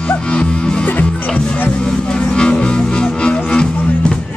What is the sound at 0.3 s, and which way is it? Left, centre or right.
Music, left.